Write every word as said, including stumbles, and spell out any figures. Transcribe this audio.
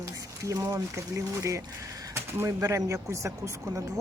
В П'ємонте, в Лігурії ми беремо якусь закуску на двох.